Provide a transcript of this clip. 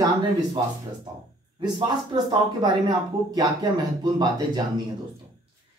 जान रहे हैं विश्वास प्रस्ताव। विश्वास प्रस्ताव के बारे में आपको क्या क्या महत्वपूर्ण बातें जाननी है दोस्तों।